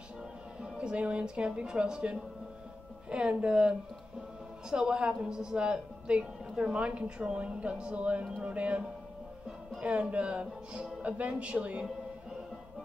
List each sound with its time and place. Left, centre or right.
0.6 s a woman's voice: right